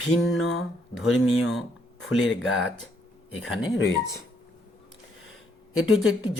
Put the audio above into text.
ভিন্ন ধর্মীয় ফুলের গাছ এখানে রয়েছে। এটি হচ্ছে একটি।